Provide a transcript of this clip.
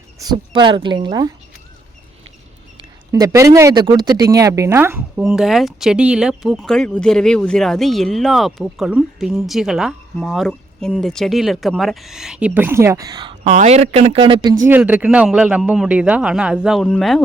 சூப்பராக இருக்கு இல்லைங்களா? இந்த பெருங்காயத்தை கொடுத்துட்டீங்க அப்படின்னா உங்கள் செடியில் பூக்கள் உதிரவே உதிராது, எல்லா பூக்களும் பிஞ்சுகளாக மாறும். இந்த செடியில் இருக்க மரம் இப்போ இங்கே ஆயிரக்கணக்கான பிஞ்சுகள் இருக்குன்னு அவங்களால நம்ப முடியுதா? ஆனால் அதுதான் உண்மை.